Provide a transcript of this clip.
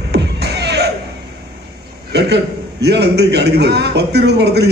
ഇയാൾ എന്തേ കാണിക്കുന്നത്? 10-20 പടത്തിൽ.